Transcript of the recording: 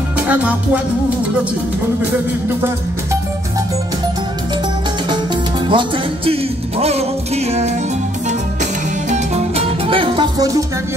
Ẹ máa kú àdúró lótì Olúmídé ní dúpẹ́. Ọ̀tẹ̀ntì mọ́ kí ẹ. Bẹ́ẹ̀ bá fojú kẹ́ni.